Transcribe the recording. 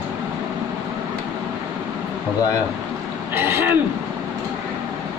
मजा आया।